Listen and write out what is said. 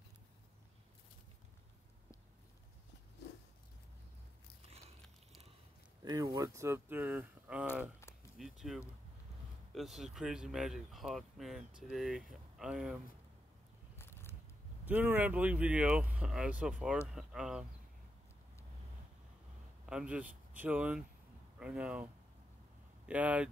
Hey, what's up there, YouTube? This is Crazy Magic Hawkman. Today I am doing a rambling video so far. I'm just chilling right now. Yeah, I